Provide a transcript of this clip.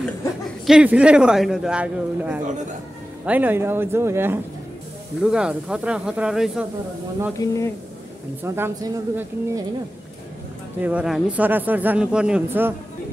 केही फिलै भएन त आएको नआएको। होइन होइन, अब जाउँ यहाँ। लुगाहरू खतरा खतरा रहेछ, तर म नकिन्ने, हामीसँग दाम छैन लुगा किन्ने होइन, त्यही भएर हामी सरासर जानुपर्ने हुन्छ।